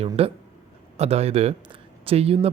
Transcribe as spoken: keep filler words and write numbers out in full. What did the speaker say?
ഉണ്ട്. അതായത് ചെയ്യുന്ന.